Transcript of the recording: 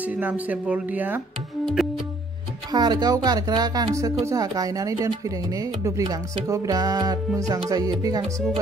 नाम से बोल दिया। पार्कआव गारग्रा गांसोखौ जोंहा गायनानै दोनफैदों नै, दुब्रि गांसोखौ बिराद मोजां जायो बे गांसोखौ।